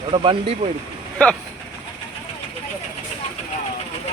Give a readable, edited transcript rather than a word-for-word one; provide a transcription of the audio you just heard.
അവിടെ വണ്ടി പോയിരിക്കും.